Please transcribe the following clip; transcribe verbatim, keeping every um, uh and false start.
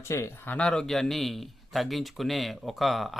వచ్చే అనారోగ్యాన్ని తగ్గించుకునే ఒక.